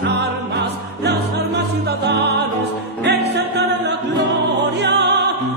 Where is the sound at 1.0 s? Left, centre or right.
Right.